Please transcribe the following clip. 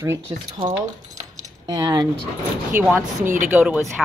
Street just called, and he wants me to go to his house.